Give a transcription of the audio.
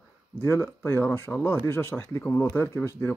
ديال الطيارة ان شاء الله. déjà شرحت لكم l'hôtel كيفاش ديروا.